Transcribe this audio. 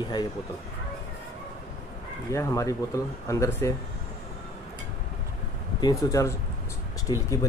है ये बोतल। यह हमारी बोतल अंदर से 304 स्टील की बनी।